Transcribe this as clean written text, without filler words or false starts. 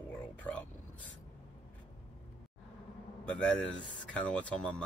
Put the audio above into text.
World problems. But that is kind of what's on my mind.